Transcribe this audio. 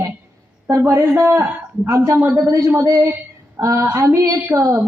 तर बरेचदा आमच्या मध्य प्रदेशमध्ये आम्ही एक.